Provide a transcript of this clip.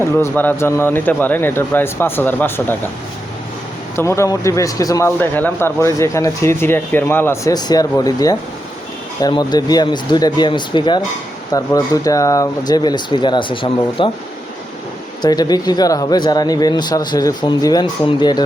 Loose বাড়ার জন্য নিতে পারেন। এটার প্রাইস 5500 টাকা। তো মোটামুটি বেশ কিছু মাল দেখালাম। তারপরে যে এখানে 3 3 এক পেয়ার মাল আছে শেয়ার বডি দিয়ে, এর মধ্যে বিএম, দুইটা বিএম স্পিকার, তারপরে দুইটা জেবিএল স্পিকার আছে সম্ভবত। তো এটা বিক্রি করা হবে, যারা নিবেন সরাসরি ফোন দিবেন, ফোন দিয়ে এটা।